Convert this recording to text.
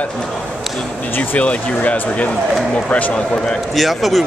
Did you feel like you guys were getting more pressure on the quarterback? Yeah, I felt we